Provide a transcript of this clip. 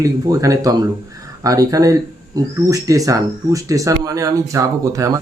লিখবো এখানে তমলুক। আর এখানে two station, two station মানে আমি যাব কোথায়, আমার।